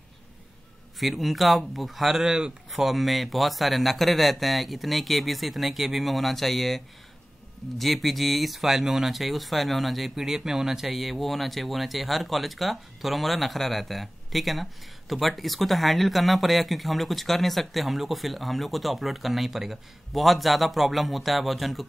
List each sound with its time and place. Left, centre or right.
0.9 s speech: centre
2.7 s speech: centre